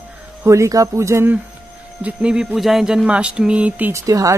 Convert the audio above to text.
होलिका पूजन, जितनी भी पूजाएं, जन्माष्टमी, तीज त्योहार।